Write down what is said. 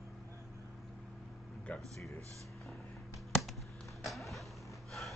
You gotta see this.